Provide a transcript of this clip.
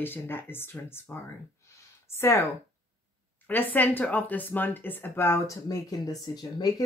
That is transpiring. So the center of this month is about making decision. Making